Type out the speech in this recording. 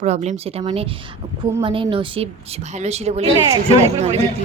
Problem, সেটা মানে খুব মানে নসিব ভালো ছিল বলে বেঁচে গেলাম, নাহলে যে কী।